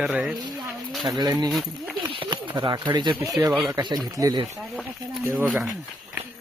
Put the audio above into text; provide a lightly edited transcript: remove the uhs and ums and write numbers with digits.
आहेत. सगळ्यांनी राखाडीच्या पिशव्या बघा कशा घेतलेल्या आहेत ते बघा.